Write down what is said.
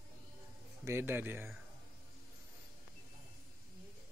Beda dia.